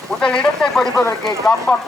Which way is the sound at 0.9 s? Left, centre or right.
Left.